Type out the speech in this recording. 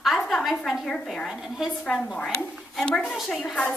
I've got my friend here, Baron, and his friend, Lauren, and we're going to show you how to